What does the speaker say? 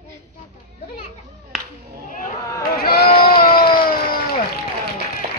よっしゃー。